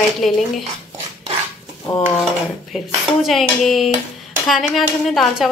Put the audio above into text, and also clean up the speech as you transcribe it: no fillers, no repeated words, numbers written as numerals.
ले लेंगे और फिर सो जाएंगे। खाने में आज हमने दाल चावल।